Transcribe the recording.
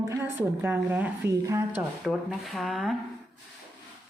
ค่าส่วนกลางและฟรีค่าจอดรถนะคะ